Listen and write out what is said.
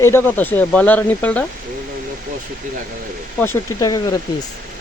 এটা কত সে ব্রয়লার নিপেলটা? 65 টাকা যাবে। 65 টাকা করে পিস।